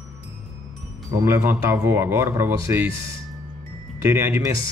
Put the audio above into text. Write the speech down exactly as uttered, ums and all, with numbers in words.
Vamos levantar o voo agora para vocês terem a dimensão.